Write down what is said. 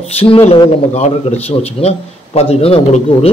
சின்ன லெவல் நமக்கு ஆர்டர் கிடச்சுன்னு வச்சுக்கோங்கன்னா பார்த்துக்கிட்டீங்கன்னா உங்களுக்கு ஒரு